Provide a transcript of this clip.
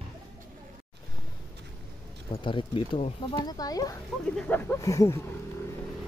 Patarik dito. Baba na tayo.